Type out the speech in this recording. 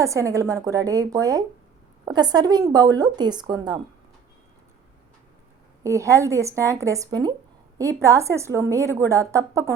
శనగలు మనకు రెడీ అయిపోయాయి. ఒక సర్వింగ్ బౌల్లో తీసుకుందాం. ఈ హెల్తీ స్నాక్ రెసిపీని ఈ ప్రాసెస్లో మీరు కూడా తప్పకుండా.